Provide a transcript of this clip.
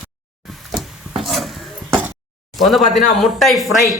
இப்போ வந்து பார்த்தீங்கன்னா முட்டை ஃப்ரை.